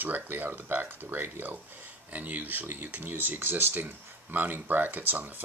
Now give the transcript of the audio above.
directly out of the back of the radio. And usually you can use the existing mounting brackets on the